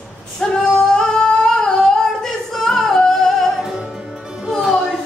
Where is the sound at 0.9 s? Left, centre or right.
Centre.